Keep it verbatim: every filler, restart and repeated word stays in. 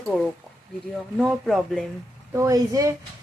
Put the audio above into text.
করুক video, no problem. তো এই যে।